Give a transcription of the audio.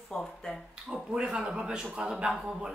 Forte. Oppure farlo proprio cioccolato bianco.